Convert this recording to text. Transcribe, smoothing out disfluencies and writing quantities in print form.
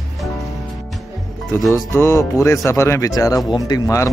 तो दोस्तों पूरे सफ़र में बेचारा वोमिटिंग मार।